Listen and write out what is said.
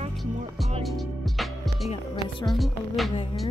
More. We got restroom over there.